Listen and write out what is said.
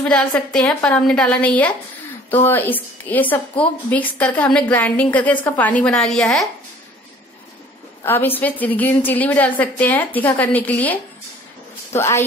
भी डाल सकते हैं, पर हमने डाला नहीं है। तो ये सबको मिक्स करके हमने ग्राइंडिंग करके इसका पानी बना लिया है। अब इसमें ग्रीन चिली भी डाल सकते हैं तीखा करने के लिए। तो आइए।